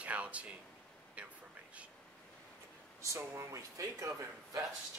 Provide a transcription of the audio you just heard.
Accounting information. So when we think of investors,